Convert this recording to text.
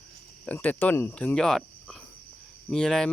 ตั้งแต่ต้นถึงยอด มีอะไร